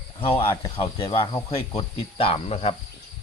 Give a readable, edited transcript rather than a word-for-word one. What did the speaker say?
เฮาอาจจะเข้าใจว่าเฮาเคยกดติดตามนะครับ